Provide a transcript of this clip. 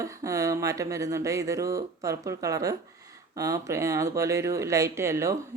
മാറ്റം വരുന്നുണ്ട്. ഇതൊരു പർപ്പിൾ കളറ്, അതുപോലെ ഒരു ലൈറ്റ് യെല്ലോ.